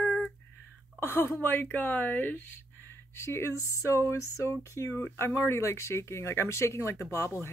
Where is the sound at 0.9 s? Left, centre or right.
Left.